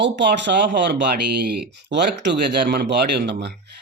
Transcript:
How parts of our body work together. మన body ఉందమ్మా.